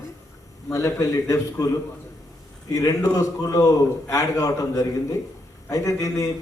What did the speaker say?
మల్లెపల్లి డెఫ్ school, ఈ రెండు స్కూల్లో యాడ్ కావటం జరిగింది. అయితే దీన్ని